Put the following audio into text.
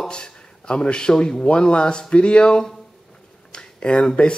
I'm going to show you one last video, and basically.